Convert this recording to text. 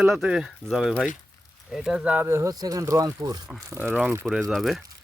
জেলাতে যাবে ভাই? এটা যাবে হচ্ছে এখন রংপুর। রংপুরে যাবে।